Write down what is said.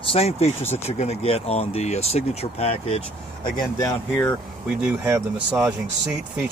Same features that you're going to get on the signature package. Again, down here, we do have the massaging seat feature.